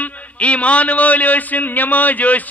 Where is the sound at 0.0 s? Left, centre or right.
Left.